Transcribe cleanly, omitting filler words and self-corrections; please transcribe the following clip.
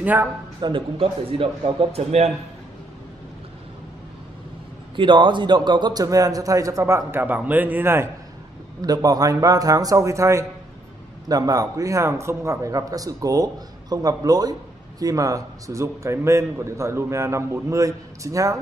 Hãng đang được cung cấp tại didongcaocap.vn. Khi đó di động cao cấp.vn sẽ thay cho các bạn cả bảng main như thế này, được bảo hành 3 tháng sau khi thay, đảm bảo quý hàng không phải gặp các sự cố, không gặp lỗi khi mà sử dụng cái main của điện thoại Lumia 540 chính hãng.